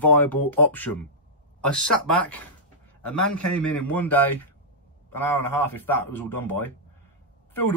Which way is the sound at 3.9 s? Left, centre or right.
Centre.